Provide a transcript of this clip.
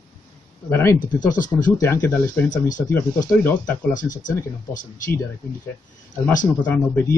veramente piuttosto sconosciute anche dall'esperienza amministrativa piuttosto ridotta, con la sensazione che non possano incidere, quindi che al massimo potranno obbedire.